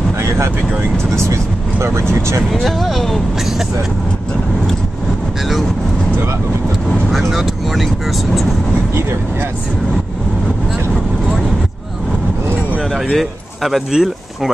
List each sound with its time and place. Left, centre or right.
1.1 s speech: right
2.5 s speech: centre
7.1 s speech: centre
12.9 s speech: centre